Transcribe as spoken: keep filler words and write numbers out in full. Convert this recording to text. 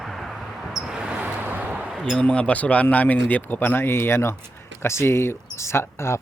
Yung mga basurahan namin, hindi ko pa na i ano, kasi sa, ah,